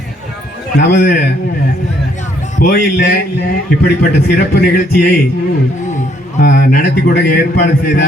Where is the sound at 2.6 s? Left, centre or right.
Left.